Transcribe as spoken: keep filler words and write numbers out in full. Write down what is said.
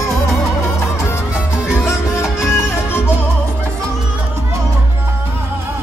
El ángel de tu voz me sofoca.